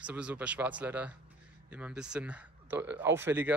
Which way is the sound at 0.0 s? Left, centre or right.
Centre.